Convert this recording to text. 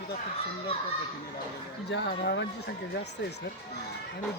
सुद्धा खूप सुंदर पद्धतीने लावलेले आहे. ज्या झाडांची संख्या जास्त आहे सर आणि.